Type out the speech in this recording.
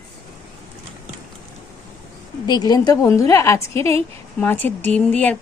দেখলেন তো বন্ধুরা, আজকের এই মাছের ডিম দিয়ে আর